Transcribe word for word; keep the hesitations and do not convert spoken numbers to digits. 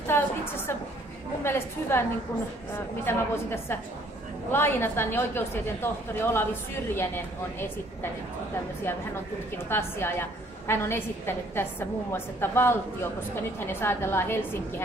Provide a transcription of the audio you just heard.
Tämä on itse asiassa mun mielestä hyvä, niin kun, mitä mä voisin tässä lainata, niin oikeustieteen tohtori Olavi Syrjänen on esittänyt tämmöisiä, hän on tutkinut asiaa ja hän on esittänyt tässä muun muassa, että valtio, koska nythän jos ajatellaan Helsinki,